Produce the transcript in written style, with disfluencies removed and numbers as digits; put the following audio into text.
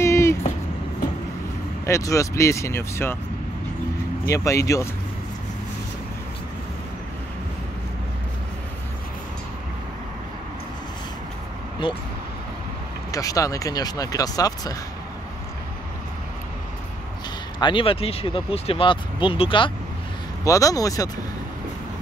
Это уже с плесенью все. Не пойдет. Ну, каштаны, конечно, красавцы. Они, в отличие, допустим, от бундука, плодоносят.